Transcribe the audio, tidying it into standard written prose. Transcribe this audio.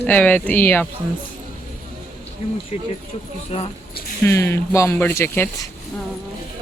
Evet, iyi yaptınız. Yumuşacık, çok güzel. Bomber ceket.